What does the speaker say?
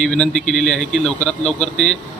विनंती केलेली आहे की लवकरात लवकर ते.